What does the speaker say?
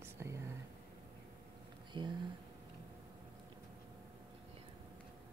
Ayan. Ayan.